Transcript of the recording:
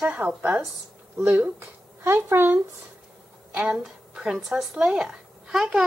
To help us, Luke, hi friends, and Princess Leia. Hi guys.